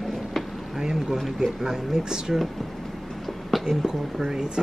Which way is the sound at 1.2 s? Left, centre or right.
Centre.